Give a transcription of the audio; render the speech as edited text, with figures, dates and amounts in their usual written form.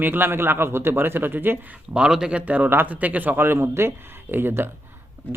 মেঘলা মেঘলা আকাশ হতে পারে, সেটা হচ্ছে যে 12 থেকে 13 রাত থেকে সকালের মধ্যে এই যে।